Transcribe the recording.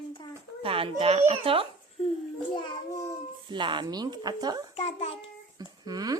Panda. A to? Flaming. Flaming. A to? Kotek. Mhm.